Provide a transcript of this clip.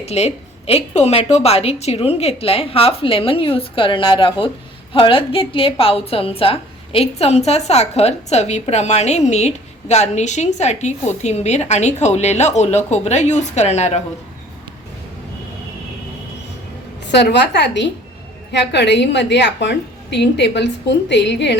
घेतलेत. एक टोमॅटो बारीक चिरून घेतलाय. Half lemon use करणार आहोत. हळद घेतली आहे पाव चमचा, 1 चमचा साखर, चवीप्रमाणे मीठ, गार्निशिंगसाठी कोथिंबीर आणि खवलेलं ओलं खोबरं यूज करणार आहोत. सर्वात आधी ह्या कढईमध्ये आपण 3 टेबलस्पून तेल घेणार.